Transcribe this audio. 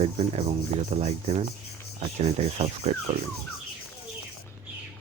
দেখবেন এবং ভিডিওতে লাইক দেবেন আর চ্যানেলটাকে সাবস্ক্রাইব করবেন।